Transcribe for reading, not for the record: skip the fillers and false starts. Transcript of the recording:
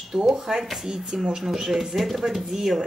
Что хотите, можно уже из этого делать.